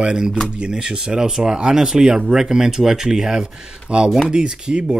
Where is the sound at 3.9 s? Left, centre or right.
Right.